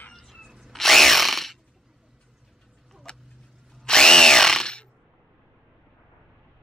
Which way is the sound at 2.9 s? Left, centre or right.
Centre.